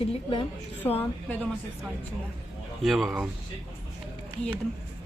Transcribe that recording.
Yeşillik ve soğan ve domates var içinde. Ye bakalım. Yedim.